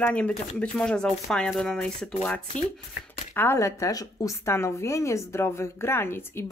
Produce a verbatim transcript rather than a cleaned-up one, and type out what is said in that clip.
Być, być może zaufania do danej sytuacji, ale też ustanowienie zdrowych granic i